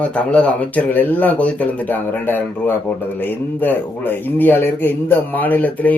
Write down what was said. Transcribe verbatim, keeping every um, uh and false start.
தமிழக அமைச்சர்கள் எல்லாம் கொதித்தெழுந்துட்டாங்க ரெண்டாயிரம் ரூபாய் போட்டதுல. எந்த உல- இந்தியால இருக்க எந்த மாநிலத்திலையும்.